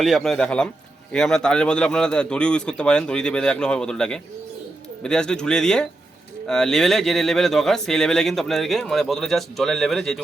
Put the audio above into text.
আপনাদের দেখালাম। এই আমরা তারের বদলে আপনারা দড়িও ইউজ করতে পারেন, দড়ি দিয়ে বেঁধে রাখলে হয় বোতলটাকে, বেঁধে আসলে ঝুলিয়ে দিয়ে লেভেলে, যে লেভেলে দরকার সেই লেভেলে কিন্তু আপনাদেরকে মানে বোতলে জাস্ট জলের লেভেলে যেটুকু।